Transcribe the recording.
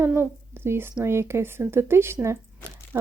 Ну, звісно, якесь синтетичне.